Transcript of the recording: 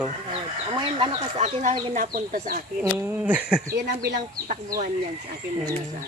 Amo yan, ano ka sa akin, na napunta sa akin. Yan ang bilang takbuhan yan sa akin. Ano, sa